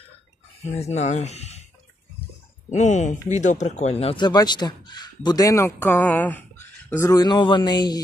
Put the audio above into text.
Не знаю. Ну, відео прикольне. Оце, бачите, будинок зруйнований.